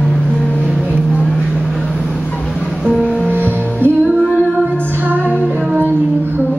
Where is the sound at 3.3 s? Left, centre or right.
Right.